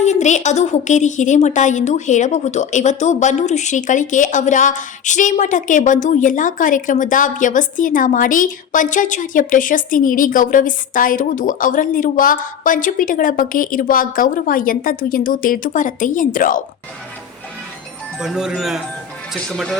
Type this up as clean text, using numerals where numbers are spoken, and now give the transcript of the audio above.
ಎಂದರೆ ಅದು ಹುಕ್ಕೇರಿ ಹಿರೇಮಠ ಎಂದು ಹೇಳಬಹುದು. ಇವತ್ತು ಬನ್ನೂರು ಶ್ರೀಗಳಿಗೆ ಅವರ ಶ್ರೀಮಠಕ್ಕೆ ಬಂದು ಎಲ್ಲಾ ಕಾರ್ಯಕ್ರಮದ ವ್ಯವಸ್ಥೆಯನ್ನ ಮಾಡಿ ಪಂಚಾಚಾರ್ಯ ಪ್ರಶಸ್ತಿ ನೀಡಿ ಗೌರವಿಸುತ್ತಾ ಇರುವುದು ಅವರಲ್ಲಿರುವ ಪಂಚಪೀಠಗಳ ಬಗ್ಗೆ ಇರುವ ಗೌರವ ಎಂಥದ್ದು ಎಂದು ತಿಳಿದು ಬರುತ್ತೆ ಎಂದರು. ಬನ್ನೂರಿನ ಚಿಕ್ಕ ಮಠದ.